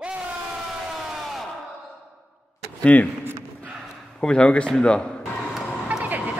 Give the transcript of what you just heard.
형님, 커피 잘 먹겠습니다.